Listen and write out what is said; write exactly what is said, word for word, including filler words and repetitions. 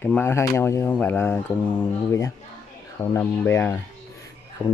Cái mã khác nhau chứ không phải là cùng quý vị nhé. Không năm bê a.